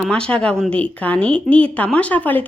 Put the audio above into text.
తమాషాగా ఉంది. కానీ నీ తమాషా ఫలితం.